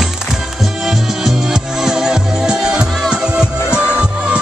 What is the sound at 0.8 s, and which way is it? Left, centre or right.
Music, centre.